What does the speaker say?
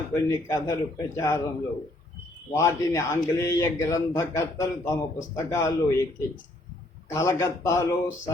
కొన్ని కథలు ప్రచారంలో, వాటిని ఆంగ్లేయ గ్రంథకర్తలు తమ పుస్తకాల్లో ఎక్కించి కలకత్తాలో.